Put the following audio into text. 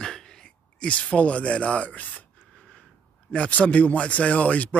is follow that oath. Now, some people might say, oh, he's